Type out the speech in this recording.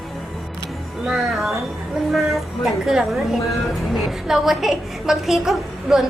มาเหรอมันมาจากเครื่องนะเห็น เราเว้ยบางทีก็ด่วน